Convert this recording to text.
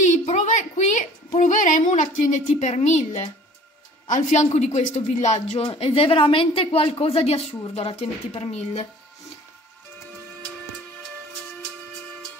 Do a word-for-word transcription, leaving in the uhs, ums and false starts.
Prove- qui proveremo una T N T per mille al fianco di questo villaggio ed è veramente qualcosa di assurdo la T N T per mille.